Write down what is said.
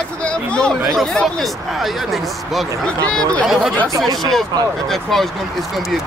You know who the fuck is? Ah, y'all niggas is bugging. I'm 100% sure that that car is gonna be a.